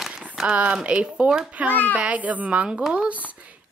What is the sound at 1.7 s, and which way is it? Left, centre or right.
Speech, left.